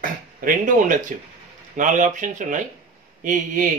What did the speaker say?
రెండు ఉండొచ్చు. 4 ఆప్షన్స్ ఉన్నాయి. ఈ